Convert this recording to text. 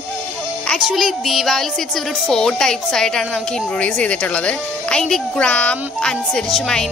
Actually Deepavali sweets ഒരു 4 types ആയിട്ടാണ് നമുക്ക് ഇൻട്രൊഡ്യൂസ് ചെയ്തിട്ടുള്ളത്. അതിന്റെ ഗ്രാം അനുസരിച്ചും.